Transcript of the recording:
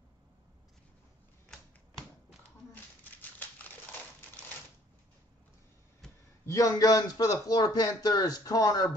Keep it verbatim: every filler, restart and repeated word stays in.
Young Guns for the Florida Panthers, Connor